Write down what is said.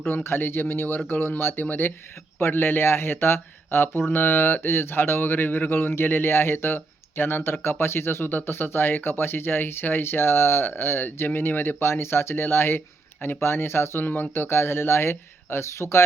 फुटून खाली जमिनीवर गळून मातीमध्ये पडलेले आहेत. पूर्ण त्याचे झाडं वगैरे विरघळून गेलेले आहेत. त्यानंतर कपाशीचं सुद्धा तसंच आहे. कपाशीच्या हिशा हिशा जमिनीमध्ये पाणी साचलेलं आहे आणि पाणी साचून मग तो काय झालेलं आहे, सुकाय.